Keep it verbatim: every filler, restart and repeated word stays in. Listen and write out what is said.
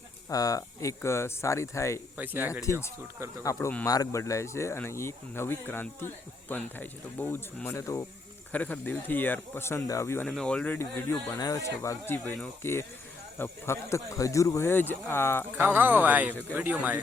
અ, એક સારી થાય ત્યાંથી પછી આગળ જાઓ, જ શૂટ કરતો. આપણો માર્ગ બદલાય છે અને એક નવી ક્રાંતિ ઉત્પન્ન થાય છે. તો બહુ જ મને તો ખરેખર દિલથી યાર પસંદ આવ્યું અને મેં ઓલરેડી વિડીયો બનાવ્યો છે વાઘજીભાઈનો કે અ, ફક્ત ખજૂરભાઈએ જ આ કામ ખાઓ ખાઓ ભાઈ, ન કરી શકે. વિડીયોમાં.